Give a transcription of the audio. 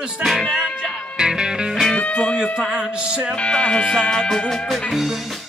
Stand and jive before you find yourself by her side, oh baby.